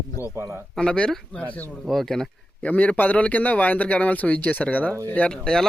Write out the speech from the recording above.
గోపాల. అన్న పేరు? ఓకేనా. మీరు 10 రోజుల కింద వాయంత్ర గ్రామాల్స్ యూజ్ చేశారు కదా, ఎలా?